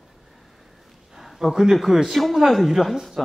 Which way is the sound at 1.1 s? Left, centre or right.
Centre.